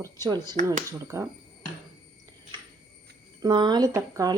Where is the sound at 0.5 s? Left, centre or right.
Right.